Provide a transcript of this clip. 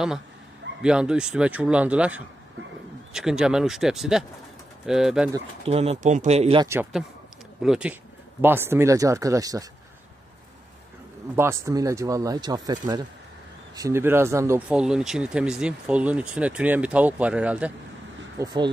Ama bir anda üstüme çullandılar. Çıkınca hemen uçtu hepsi de. Ben de tuttum hemen pompaya ilaç yaptım. Blotik. Bastım ilacı arkadaşlar. Bastım ilacı vallahi hiç affetmedim. Şimdi birazdan da o folluğun içini temizleyeyim. Folluğun üstüne tüneyen bir tavuk var herhalde. O